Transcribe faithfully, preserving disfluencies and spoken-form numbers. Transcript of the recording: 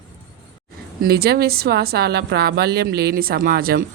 నిజ విశ్వాసాల ప్రాబల్యం లేని సమాజం.